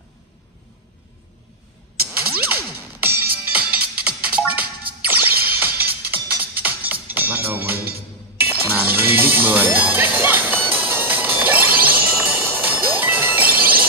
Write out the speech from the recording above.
Bắt đầu với màn remix 10.